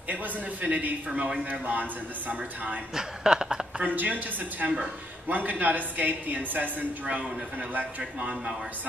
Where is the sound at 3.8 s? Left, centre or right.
Right.